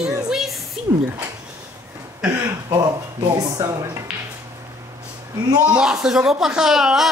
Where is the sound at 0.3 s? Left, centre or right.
Centre.